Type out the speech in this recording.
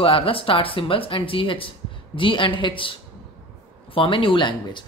Are the start symbols and G and H form a new language.